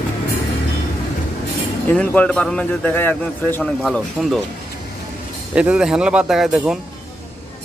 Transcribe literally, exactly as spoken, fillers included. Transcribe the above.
Engine quality performance যদি দেখায়, একদম ফ্রেশ, অনেক ভালো, সুন্দর। এটা যদি হ্যান্ডেল বার দেখায়, দেখুন।